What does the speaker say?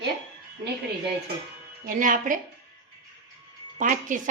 એ નીકળી જાય છે. એને આપણે 5થી